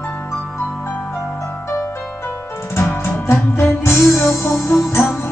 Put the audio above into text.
ตั้งแต่นี้เราคงต้องทำ